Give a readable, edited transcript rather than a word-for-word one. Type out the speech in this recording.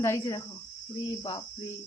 দাঁড়িয়েছে দেখো, রে বাপ রে।